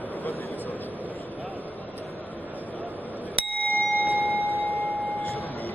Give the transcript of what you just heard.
(no speech)